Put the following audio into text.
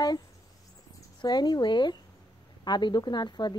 So anyway, I'll be looking out for the